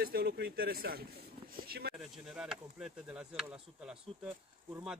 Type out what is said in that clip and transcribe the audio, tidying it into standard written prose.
Este un lucru interesant. Și mai regenerare completă de la 0 la 100%, urmat.